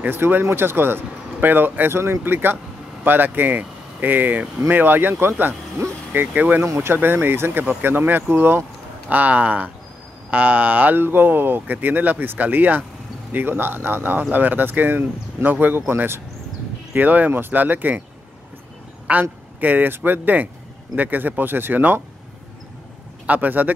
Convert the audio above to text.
Estuve en muchas cosas, pero eso no implica para que me vaya en contra. Qué bueno, muchas veces me dicen que por qué no me acudo a algo que tiene la fiscalía. Digo, no, no, no, la verdad es que no juego con eso. Quiero demostrarle que después de que se posesionó, a pesar de